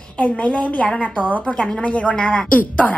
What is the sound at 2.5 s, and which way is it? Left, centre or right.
Speech, left.